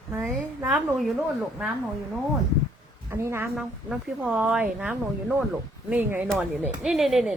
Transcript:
ไหนน้ำหนูอยู่นู่นลูกน้ำหนูอยู่นู่น อันนี้น้ำน้องพี่พลอย น้ำหนูอยู่นู่นลูกนี่ไงนอนอยู่นี่นี่นี่นี่